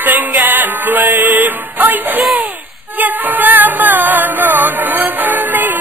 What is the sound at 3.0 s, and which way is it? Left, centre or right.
Music, right.